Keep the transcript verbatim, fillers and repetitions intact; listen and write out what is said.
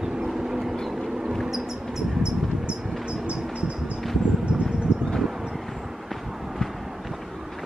(no speech)